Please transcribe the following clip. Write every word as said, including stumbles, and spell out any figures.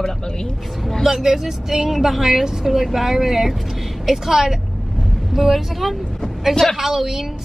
Look, there's this thing behind us. It's gonna like by over there. It's called, but what is it called? It's like Halloween.